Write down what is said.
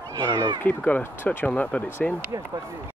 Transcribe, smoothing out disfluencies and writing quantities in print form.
And the keeper got a touch on that, but it's in.